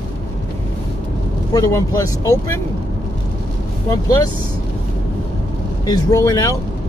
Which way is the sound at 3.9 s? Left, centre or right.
Centre.